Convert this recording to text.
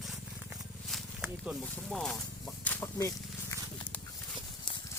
นี่ต้นบักสมอบักฟักเมก